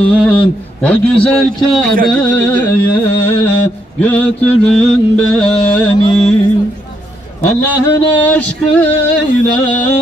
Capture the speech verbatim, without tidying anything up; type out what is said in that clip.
O güzel Kabe'ye götürün beni. Allah'ın aşkıyla.